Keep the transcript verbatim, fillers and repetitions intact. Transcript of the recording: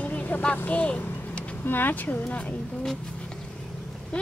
ធ្វើបាបគេ មកឈឺណាអីទូ។